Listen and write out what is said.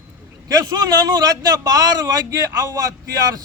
કેશુ નાનું રાતના 12 વાગ્યે આવવા તૈયાર.